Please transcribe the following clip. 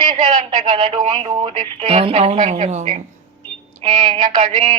చేశారంట కదా, don't do this. అవును. నా కజిన్.